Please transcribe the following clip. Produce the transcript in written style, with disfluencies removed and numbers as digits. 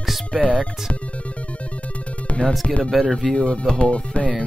expect. Now let's get a better view of the whole thing.